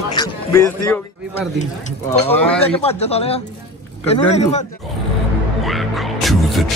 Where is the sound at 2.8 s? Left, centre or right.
Left.